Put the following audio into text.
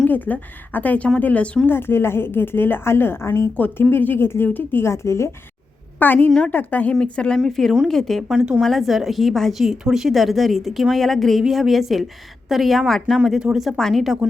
घेतलं. आता याच्यामध्ये लसूण घातलेलं आहे, घेतलेलं आलं आणि कोथिंबीर जी घेतली होती ती घातलेली आहे. पाणी न टाकता हे मिक्सरला मी फिरवून घेते. पण तुम्हाला जर ही भाजी थोडीशी दरदरीत किंवा याला ग्रेव्ही हवी असेल तर या वाटणामध्ये थोडंसं पाणी टाकून.